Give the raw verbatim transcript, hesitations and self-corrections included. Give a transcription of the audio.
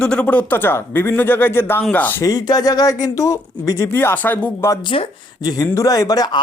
হিন্দুদের উপরে অত্যাচার, বিভিন্ন জায়গায় যে দাঙ্গা, সেইটা জায়গায় কিন্তু বিজেপি আশায় বুক বাঁধছে যে হিন্দুরা এবারে।